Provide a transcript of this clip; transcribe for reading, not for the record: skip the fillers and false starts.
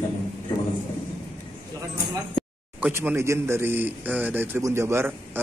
Terima kasih. Silakan teman-teman. Coach, mohon izin dari Tribun Jabar.